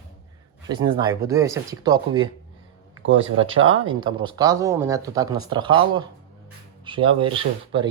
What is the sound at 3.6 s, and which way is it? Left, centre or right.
Speech, right.